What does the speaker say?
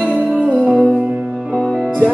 Dirimu.